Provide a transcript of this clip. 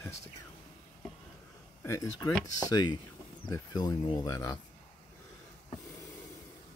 Fantastic. It's great to see they're filling all that up.